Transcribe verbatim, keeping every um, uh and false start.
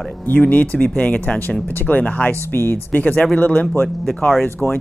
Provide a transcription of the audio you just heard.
It. You need to be paying attention, particularly in the high speeds, because every little input, the car is going